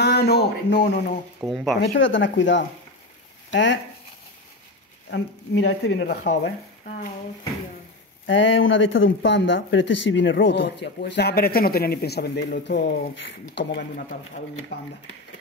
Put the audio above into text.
Ah, no, no, no, no. Como un vaso. Con esto voy a tener cuidado. Mira, este viene rajado, ¿ves? Ah, hostia. Es una de estas de un panda, pero este sí viene roto. Hostia, pues. Ah, pero este no tenía ni pensado venderlo. Esto, como vende una taza de un panda.